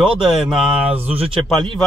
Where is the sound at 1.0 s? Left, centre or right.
Right.